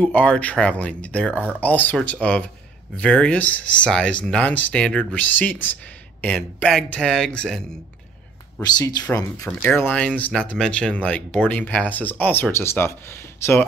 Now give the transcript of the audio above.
You are traveling, there are all sorts of various size non-standard receipts and bag tags and receipts from airlines, not to mention like boarding passes, all sorts of stuff. So